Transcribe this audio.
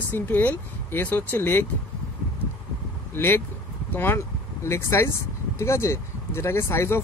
Into L. S হচ্ছে leg তোমার leg size, ঠিক আছে, যেটাকে সাইজ অফ।